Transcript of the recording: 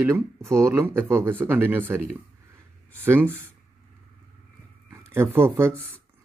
ലും ഫോറിലും F of X continuous ആയിരിക്കും. Since f of x